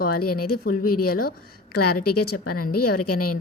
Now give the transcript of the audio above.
అనేది ఫుల్ వీడియోలో క్లారిటీగా చెప్పానండి. ఎవరికైనా.